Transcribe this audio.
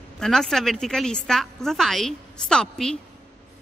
La nostra verticalista, cosa fai? Stoppi?